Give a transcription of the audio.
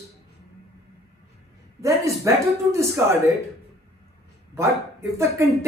then it's better to discard it. But if the content